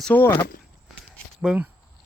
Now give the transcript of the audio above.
โซ่ครับ เบิง